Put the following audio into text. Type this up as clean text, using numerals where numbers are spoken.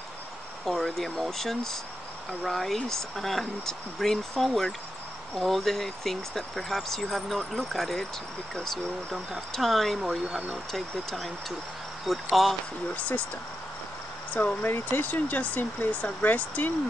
or the emotions arise and bring forward all the things that perhaps you have not looked at it because you don't have time or you have not taken the time to put off your system. So meditation just simply is a resting.